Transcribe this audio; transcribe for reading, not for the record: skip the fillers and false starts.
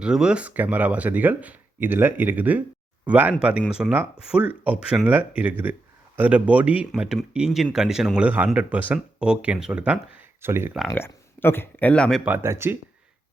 Reverse camera வசதிகள் இதில் இருக்குது. வேன் பார்த்தீங்கன்னு சொன்னால் ஃபுல் ஆப்ஷனில் இருக்குது. அதோட பாடி மற்றும் இன்ஜின் கண்டிஷன் உங்களுக்கு 100% ஓகேன்னு சொல்லி தான் சொல்லியிருக்கிறாங்க. ஓகே, எல்லாமே பார்த்தாச்சு.